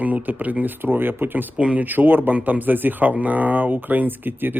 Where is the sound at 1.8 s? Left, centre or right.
Right.